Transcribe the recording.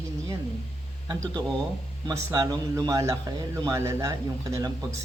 Yan eh. Ang totoo, mas lalong lumalaki, lumalala yung kanilang.